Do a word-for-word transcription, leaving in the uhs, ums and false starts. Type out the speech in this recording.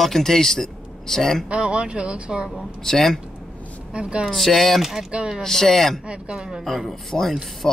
Fucking taste it. Sam? I don't want to. It looks horrible. Sam? I have gum in my mouth. Sam? I have gum in my mouth. Sam? I have gum in my mouth. I don't give a flying fuck.